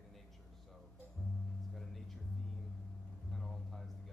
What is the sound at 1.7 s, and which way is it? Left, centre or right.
Music, centre.